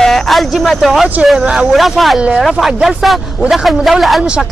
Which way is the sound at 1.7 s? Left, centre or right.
Centre.